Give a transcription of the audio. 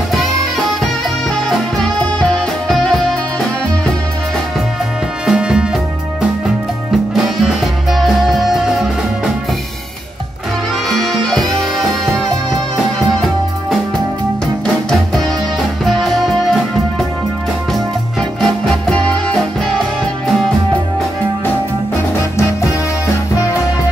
(no speech)